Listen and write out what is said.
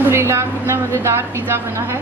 अल्हम्दुलिल्लाह कितना मज़ेदार पिज़्ज़ा बना है।